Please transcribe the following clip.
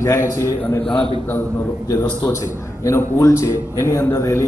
જાય છે અને દાણાપીઠ જે રસ્તો છે એનો પુલ છે એની અંદર રેલી.